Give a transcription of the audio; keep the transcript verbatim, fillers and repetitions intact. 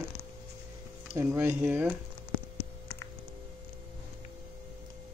And right here.